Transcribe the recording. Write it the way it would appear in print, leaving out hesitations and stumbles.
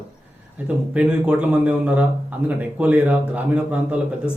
అయితే 38 కోట్ల మంది ఉన్నారా, అందుకంటే ఎక్కువ లేరా? గ్రామీణ ప్రాంతాల్లో పెద్ద